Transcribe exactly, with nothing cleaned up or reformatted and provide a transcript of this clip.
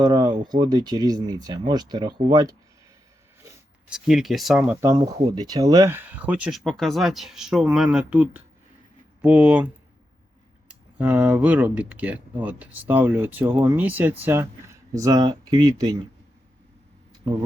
Уходить різниця. Можете рахувати, скільки саме там уходить. Але хочеш показати, що в мене тут по е, виробітки. От, ставлю цього місяця за квітень.